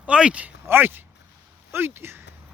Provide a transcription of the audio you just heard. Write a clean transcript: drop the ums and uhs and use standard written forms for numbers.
Haydi, haydi. Haydi.